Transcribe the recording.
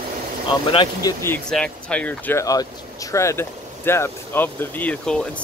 And I can get the exact tire tread depth of the vehicle and